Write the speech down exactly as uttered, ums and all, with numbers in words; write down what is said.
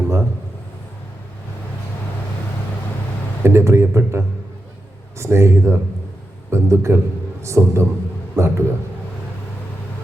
എന്റെ പ്രിയപ്പെട്ട സ്നേഹിതർ, ബന്ധുക്കൾ, സ്വന്തം നാട്ടുകാർ.